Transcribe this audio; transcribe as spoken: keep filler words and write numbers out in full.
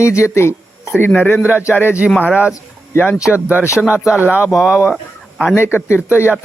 येथे श्री नरेंद्राचार्यजी महाराज यांच्या दर्शनाचा लाभ व्हावा. अनेक तीर्थयात्रा.